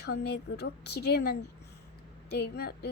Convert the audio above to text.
점액으로 길을 만들며.